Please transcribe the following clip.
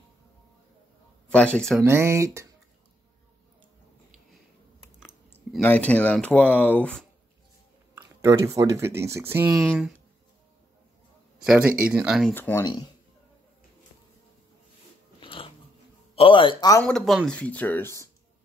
5, 6, 7, 8, 9, 10, 11, 12, 13, 14, 15, 16, 17, 18, 19, 20. Alright, on with the bonus features.